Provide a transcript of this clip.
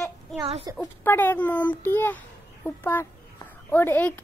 यहाँ से ऊपर एक मोमटी है ऊपर, और एक।